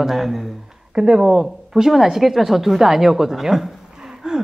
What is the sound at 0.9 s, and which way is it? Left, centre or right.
A woman's voice, right.